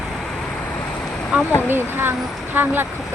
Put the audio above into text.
เอาหม่องนี้ทางลัดเข้าไ